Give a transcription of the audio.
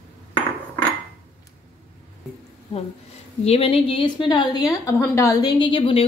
हाँ, ये मैंने घी इसमें डाल दिया। अब हम डाल देंगे ये भुने।